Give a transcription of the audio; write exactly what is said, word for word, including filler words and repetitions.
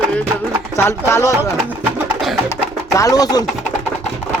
चालू चालू चालू असून.